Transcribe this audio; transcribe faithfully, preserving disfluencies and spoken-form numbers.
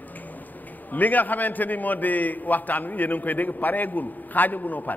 Li nga xamante ni moo di waxtaan wi, yéen a ngi koy dégg, pareegul, xaajagunoo pare.